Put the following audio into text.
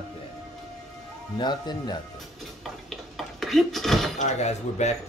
Nothing, nothing. All right, guys, we're back at